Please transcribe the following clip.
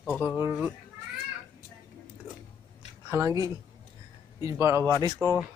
और हालांकि इस बारिश को।